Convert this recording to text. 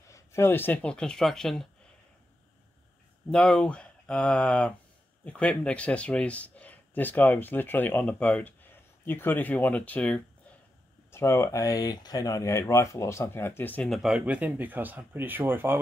Fairly simple construction. No equipment accessories. This guy was literally on the boat. You could, if you wanted to, throw a K98 rifle or something like this in the boat with him, because I'm pretty sure if I